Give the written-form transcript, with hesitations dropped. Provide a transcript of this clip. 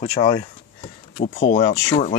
which I will pull out shortly.